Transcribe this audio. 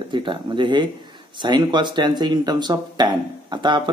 Theta. म्हणजे हे sine cos टॅनचं in terms of tan. आता आपण.